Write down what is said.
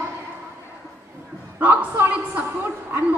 Rock solid support and